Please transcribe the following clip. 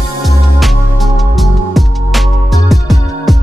(no speech)